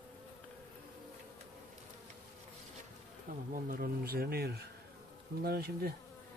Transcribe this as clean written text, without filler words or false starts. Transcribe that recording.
Tamam, onlar onun üzerine yürür. Bunların şimdi.